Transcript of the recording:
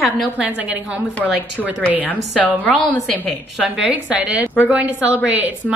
Have no plans on getting home before like 2 or 3 a.m. So we're all on the same page. So I'm very excited. We're going to celebrate. It's